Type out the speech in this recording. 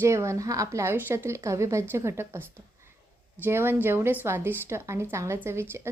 जेवण हा आपल्या आयुष्यातील एक अविभाज्य घटक असतो. जेवण जेवढे स्वादिष्ट आणि चांगल्या चवीचे.